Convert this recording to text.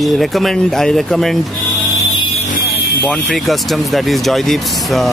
I recommend Born Free Customs, that is Joydeep's